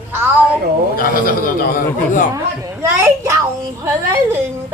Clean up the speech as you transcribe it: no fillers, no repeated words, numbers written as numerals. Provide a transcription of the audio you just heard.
Không. Trời trời trời trời, dữ không? Lấy chồng phải lấy liền.